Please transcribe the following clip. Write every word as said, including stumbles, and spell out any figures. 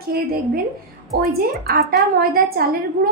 খেয়ে দেখবেন। ওই যে আটা, ময়দা, চালের গুঁড়ো।